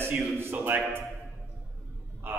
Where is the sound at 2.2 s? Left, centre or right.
Right.